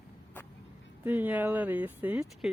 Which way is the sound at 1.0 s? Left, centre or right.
Centre.